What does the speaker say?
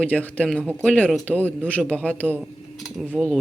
Одяг темного кольору, то дуже багато вологи.